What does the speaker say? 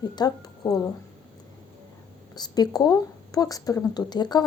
І так по колу. З піко поекспериментуйте, яка.